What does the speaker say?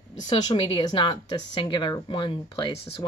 Social media is not the singular one place. It's